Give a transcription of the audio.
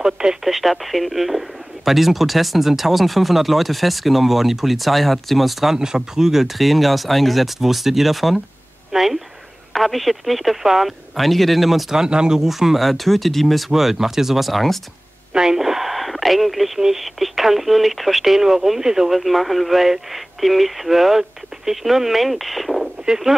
Proteste stattfinden. Bei diesen Protesten sind 1500 Leute festgenommen worden. Die Polizei hat Demonstranten verprügelt, Tränengas eingesetzt. Wusstet ihr davon? Nein, habe ich jetzt nicht erfahren. Einige der Demonstranten haben gerufen, töte die Miss World. Macht dir sowas Angst? Nein, eigentlich nicht. Ich kann es nur nicht verstehen, warum sie sowas machen, weil die Miss World, sie ist nur ein Mensch. Sie ist nur